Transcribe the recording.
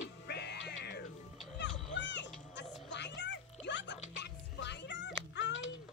No way! A spider? You have a pet spider? I